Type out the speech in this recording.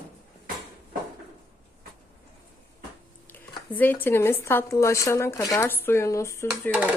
Zeytinimiz tatlılaşana kadar suyunu süzüyoruz.